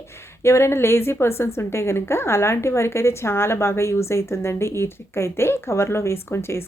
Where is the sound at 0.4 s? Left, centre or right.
Left.